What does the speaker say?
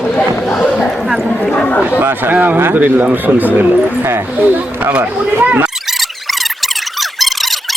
মাশাআল্লাহ। আলহামদুলিল্লাহ, আমরা শুনছি। হ্যাঁ, আবার।